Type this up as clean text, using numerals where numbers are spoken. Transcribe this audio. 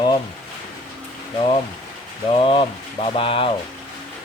ม ดม ดม เบาๆ